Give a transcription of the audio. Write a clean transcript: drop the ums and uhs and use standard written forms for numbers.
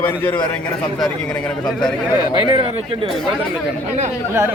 15 പേര് വരെ ഇങ്ങനെ സംസാരിക്കും, ഇങ്ങനെ ഇങ്ങനെയൊക്കെ സംസാരിക്കും. വൈകുന്നേരം വരെ നിൽക്കേണ്ടി വരും, ഇവിടെ തന്നെ നിൽക്കണം.